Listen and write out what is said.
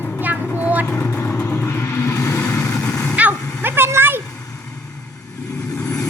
อย่างโหด เอ้า ไม่เป็นไร